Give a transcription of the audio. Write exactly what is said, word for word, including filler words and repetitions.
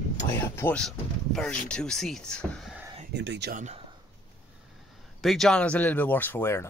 I have put version two seats in Big John. Big John is a little bit worse for wear now.